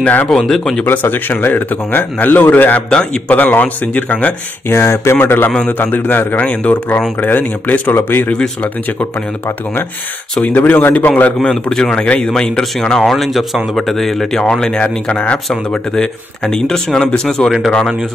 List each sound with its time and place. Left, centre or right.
0.0 s speech: left
0.3 s speech: centre
0.8 s speech: left
2.9 s a man's voice: centre
3.3 s speech: left
4.6 s speech: left
5.2 s speech: left
10.4 s speech: left
11.3 s speech: centre
13.0 s speech: centre